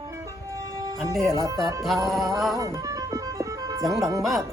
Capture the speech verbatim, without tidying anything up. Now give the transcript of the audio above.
อันนี้ละศรัทธา เสียงดังมาก